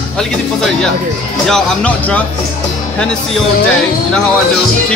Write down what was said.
अलिकति पछाडि, yeah. Yeah, I'm not drunk. Hennessy all day. You know how I do.